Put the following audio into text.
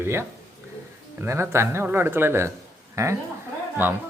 എന്നെ തന്നെ ഉള്ള അടുക്കളയില്.